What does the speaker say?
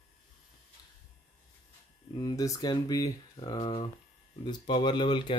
This can be this power level can